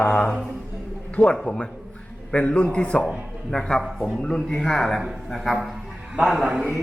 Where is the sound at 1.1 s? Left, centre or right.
Centre.